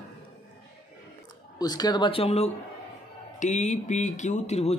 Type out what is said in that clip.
उसके बाद बच्चों हम लोग TPQ त्रिभुज।